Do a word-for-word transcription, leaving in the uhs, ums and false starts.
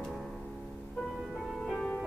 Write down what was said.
(no speech)